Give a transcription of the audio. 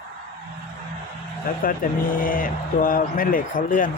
แล้วก็จะมีตัวแม่เหล็กเขาเลื่อน